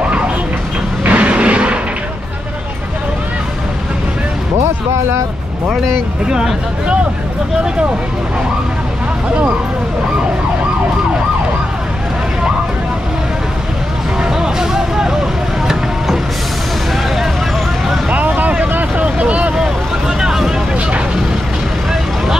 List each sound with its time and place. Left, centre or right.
1.0 s vehicle: right
6.2 s speech: centre
14.2 s vehicle: centre
18.1 s vehicle: right
19.5 s vehicle: centre